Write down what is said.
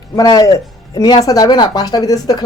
মানে নিয়ে আসা যাবে না, পাঁচটা বিদেশি তো।